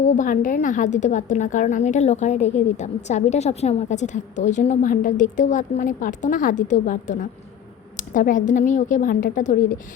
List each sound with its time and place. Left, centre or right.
0.0 s a woman's voice: left
7.9 s a sound: left
8.4 s a woman's voice: left